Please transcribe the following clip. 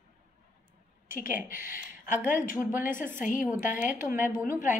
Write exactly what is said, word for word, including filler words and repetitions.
ठीक है, अगर झूठ बोलने से सही होता है तो मैं बोलूँ प्राइम।